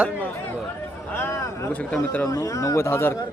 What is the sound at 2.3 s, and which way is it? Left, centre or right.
Speech, left.